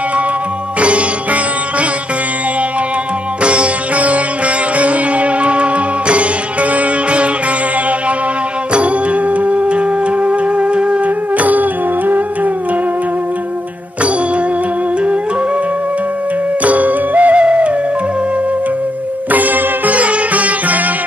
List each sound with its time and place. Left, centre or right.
0.7 s music: right
3.4 s sitar: right
4.7 s music: right
8.7 s music: right
16.6 s music: right
17.4 s music: right
19.3 s music: right